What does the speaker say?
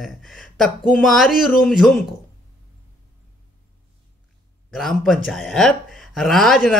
त कुमारी रुमझुम को ग्राम पंचायत राज।